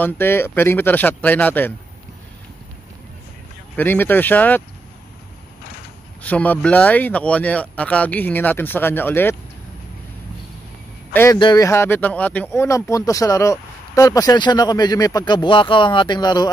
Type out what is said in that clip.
Konti, perimeter shot, try natin. Perimeter shot. Sumablay, nakuha ni Akagi, hingin natin sa kanya ulit. And there we have it, ang ating unang punto sa laro. Tol, pasensya na kung medyo may pagkabuwakaw ang ating laro.